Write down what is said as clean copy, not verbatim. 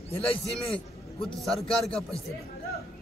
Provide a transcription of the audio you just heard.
LIC में कुछ सरकार का पैसे।